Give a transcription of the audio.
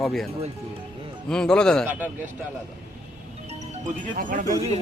সবই আলাদা। বলো দাদা। কাটার গ্যাসটা আলাদা। ওদিকে।